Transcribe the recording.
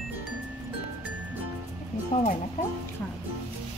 นี่พอไหวนะคะ ค่ะ